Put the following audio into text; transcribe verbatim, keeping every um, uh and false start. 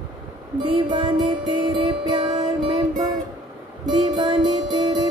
दीवाने तेरे प्यार में बड़ दीवाने तेरे।